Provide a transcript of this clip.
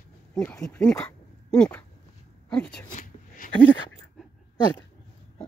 Vieni qua, vieni qua, vieni qua. Guarda che c'è. La videocamera. Guarda.